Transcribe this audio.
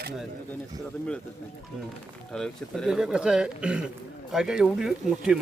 Ganesh sir आता मिळतच नाही ठराविक शेतकरी. त्याच्या कसं आहे, काय काय एवढी मोठी.